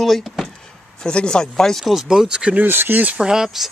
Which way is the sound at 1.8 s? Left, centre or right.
Centre.